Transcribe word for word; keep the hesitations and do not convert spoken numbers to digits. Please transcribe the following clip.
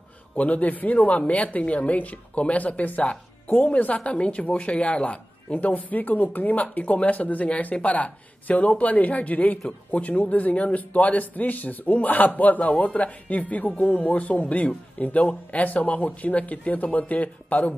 Quando eu defino uma meta em minha mente, começo a pensar como exatamente vou chegar lá. Então fico no clima e começo a desenhar sem parar. Se eu não planejar direito, continuo desenhando histórias tristes uma após a outra e fico com um humor sombrio. Então essa é uma rotina que tento manter para o